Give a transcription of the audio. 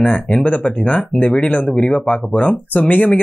என்பதை பற்றி தான் இந்த வீடியோல வந்து விரிவாக பார்க்க போறோம். ஸோ மிக மிக